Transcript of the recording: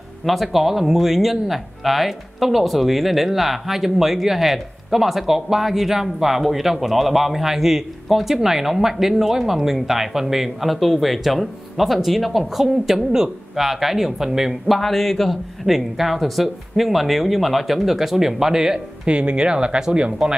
Nó sẽ có là 10 nhân này. Đấy, tốc độ xử lý lên đến là 2 chấm mấy GHz. Các bạn sẽ có 3 GB RAM và bộ nhớ trong của nó là 32 GB. Con chip này nó mạnh đến nỗi mà mình tải phần mềm AnTuTu về chấm, nó thậm chí nó còn không chấm được cái điểm phần mềm 3D cơ, đỉnh cao thực sự. Nhưng mà nếu như mà nó chấm được cái số điểm 3D ấy thì mình nghĩ rằng là cái số điểm con này.